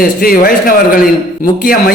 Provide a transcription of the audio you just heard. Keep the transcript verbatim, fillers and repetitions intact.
ஸ்ரீ வைஷ்ணவர்களின் முக்கிய.